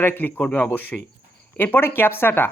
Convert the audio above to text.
Click করবেন অবশ্যই। এরপরে ক্যাপচাটা।